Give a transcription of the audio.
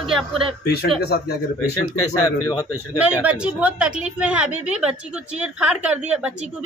गया पूरे। पेशेंट के साथ क्या करें? पेशेंट कैसा है फिर वक्त? पेशेंट मेरी बच्ची बहुत तकलीफ में है अभी भी, बच्ची को चीर फाड़ कर दिया, बच्ची को।